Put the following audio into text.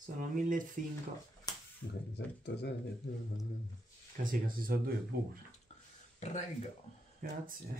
Sono 1500. Ok, 7, 6. Casi casi sono due pure. Prego. Grazie.